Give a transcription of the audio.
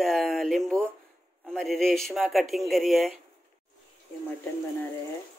नींबू हमारी रेशमा कटिंग करी है। ये मटन बना रहे हैं।